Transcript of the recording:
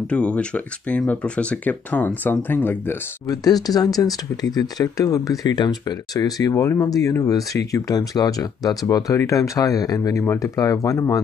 Which were explained by Professor Kip Thorne, something like this. With this design sensitivity, the detector would be 3 times better. So you see a volume of the universe 3 cube times larger. That's about 30 times higher, and when you multiply 1 amount